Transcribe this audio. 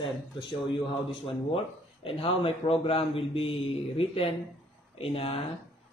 To show you how this one work and how my program will be written in a